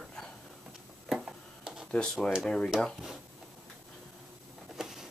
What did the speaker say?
This way, there we go.